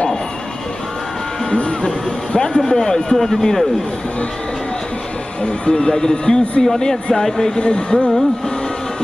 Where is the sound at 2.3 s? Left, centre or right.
Left.